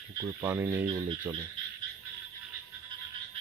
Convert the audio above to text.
পুকুরে পানি নেই বললেই চলে।